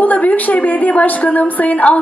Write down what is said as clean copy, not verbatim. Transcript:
Muğla Büyükşehir Belediye Başkanım Sayın